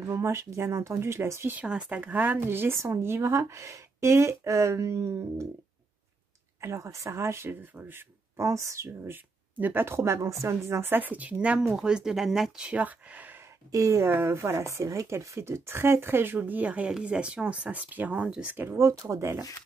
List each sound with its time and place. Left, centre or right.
0.0 s speech: right
1.5 s speech: centre; by 5.5 s right
6.6 s speech: right
9.9 s speech: right; by 12.6 s centre
12.6 s speech: centre
13.7 s speech: right
14.0 s speech: right
18.8 s speech: right